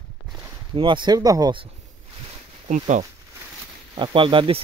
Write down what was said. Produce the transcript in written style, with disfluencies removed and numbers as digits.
No aceiro da roça. Como tá? A qualidade desse.